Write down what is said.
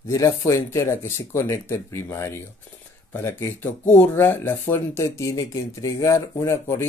de la fuente a la que se conecta el primario. Para que esto ocurra, la fuente tiene que entregar una corriente.